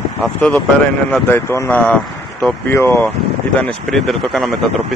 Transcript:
Αυτό εδώ πέρα είναι ένα Daytona το οποίο ήταν Sprinter, το έκανα μετατροπή.